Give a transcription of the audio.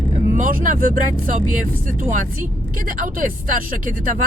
Można wybrać sobie w sytuacji, kiedy auto jest starsze, kiedy ta